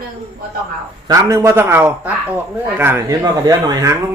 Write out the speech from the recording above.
1บ่ต้องเอา 31บ่ต้องเอา ตัดออกเลย การเห็นว่าก็เดือหน่อยหางลง